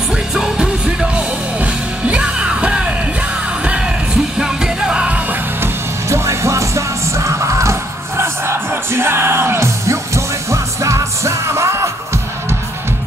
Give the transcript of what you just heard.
S litou družinou. Já říkám věda vám, kdo nechlastá sama, chlastá proti nám. Jo, kdo nechlastá sama.